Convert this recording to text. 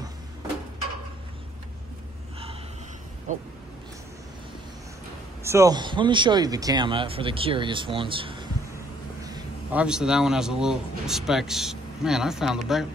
Oh. So let me show you the Camette for the curious ones. Obviously that one has a little specs. Man, I found the